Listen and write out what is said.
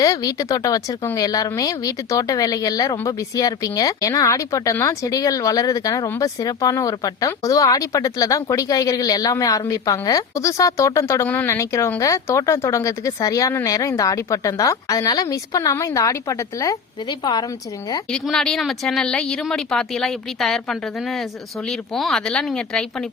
வீட்டு தோட்டம் வச்சிருக்கவங்க எல்லாருமே வீட்டு தோட்ட வேலைகள்ல ரொம்ப பிஸியா இருப்பீங்க. ஏன்னா ஆடிப்பட்டம் தான் செடிகள் வளர்றதுக்கான ரொம்ப சிறப்பான ஒரு பட்டம். பொதுவா ஆடிப்பட்டத்துல தான் கொடி காய்கறிகள் எல்லாமே ஆரம்பிப்பாங்க. புதுசா தோட்டம் தொடங்கணும்னு நினைக்கிறவங்க தோட்டம் தொடங்குறதுக்கு சரியான நேரம் இந்த ஆடிப்பட்டம் தான். அதனால மிஸ் பண்ணாம இந்த ஆடிப்பட்டத்துல விதைப்ப ஆரம்பிச்சிருங்க. இதுக்கு முன்னாடியே நம்ம சேனல்ல இருமடி பாத்தியெல்லாம் எப்படி தயார் பண்றதுன்னு சொல்லியிருப்போம். அதெல்லாம் நீங்க ட்ரை பண்ணி